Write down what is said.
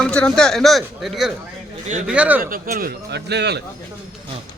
అంతే ఏంటో రెడ్డి గారు, రెడ్డి గారు. తప్పుకోవాలి మీరు అట్లే కావాలి.